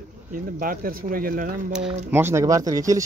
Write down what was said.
Endi barter so'raganlar ham bor. Mashinaga barterga kelish.